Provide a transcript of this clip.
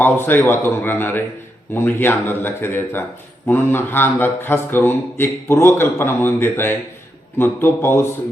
पावसाळी वातावरण राहणार आहे, म्हणून ही अंदाज लक्षात घ्यायचा. म्हणून हा अंदाज खास करून एक पूर्वकल्पना म्हणून देत आहे. मग तो पाऊस.